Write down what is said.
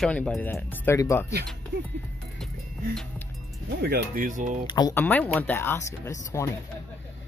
Show anybody that. It's $30. Well, we got diesel. I might want that Oscar, but it's 20.